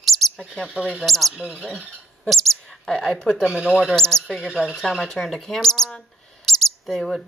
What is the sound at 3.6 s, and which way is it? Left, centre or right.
Speech, centre.